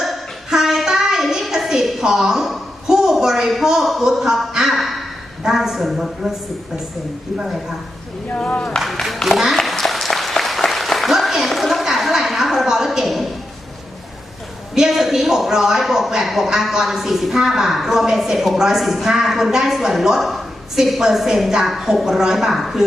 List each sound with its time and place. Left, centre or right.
0.0 s a sound: centre
5.4 s a woman's voice: centre
8.5 s speech: left
8.8 s a woman's voice: centre
9.2 s applause: centre
14.8 s a woman's voice: centre